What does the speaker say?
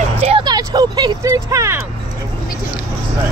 I still got toupee 3 times. Me too.